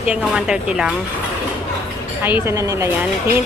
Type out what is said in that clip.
Hanggang 1:30 lang. Ayusin na nila yan.